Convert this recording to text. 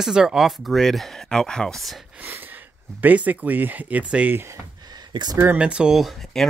This is our off-grid outhouse. Basically, it's a experimental